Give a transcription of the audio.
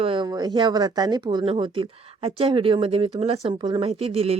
ह्या व्रताने पूर्ण होतील. आजच्या व्हिडिओमध्ये मी तुम्हाला संपूर्ण माहिती दिलेली.